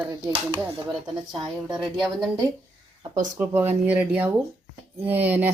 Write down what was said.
Ready ആയിട്ടുണ്ട്. അതുപോലെ തന്നെ ചായ ഇവിടെ റെഡിയാവുന്നുണ്ട്. അപ്പോൾ സ്കൂളിൽ പോകാൻ നീ റെഡിയാവും. പിന്നെ.